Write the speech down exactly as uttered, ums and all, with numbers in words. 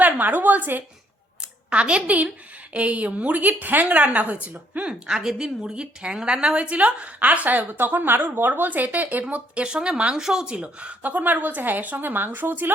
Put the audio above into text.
আর মারু বলছে আগের দিন এই মুরগির ঠ্যাং রান্না হয়েছিল, হুম, আগের দিন মুরগির ঠ্যাং রান্না হয়েছিল। আর তখন মারুর বর বলছে এতে এর মধ্যে এর সঙ্গে মাংসও ছিল। তখন মারু বলছে হ্যাঁ এর সঙ্গে মাংসও ছিল।